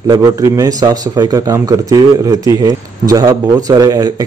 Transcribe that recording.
Laboratory में साफ सफाई का काम करती रहती है, जहां बहुत सारे।